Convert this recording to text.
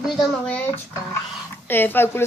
Birden havaya çıkar. Efe Kulesi.